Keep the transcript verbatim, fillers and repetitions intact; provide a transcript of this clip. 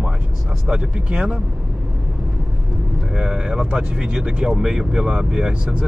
Imagens. A cidade é pequena, é, ela está dividida aqui ao meio pela B R cento e dezesseis.